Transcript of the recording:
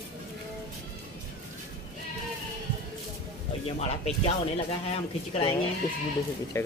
और ये हमारा पेचा होने लगा है, हम खिंच कराएंगे। इस बुड्ढे से पीछे।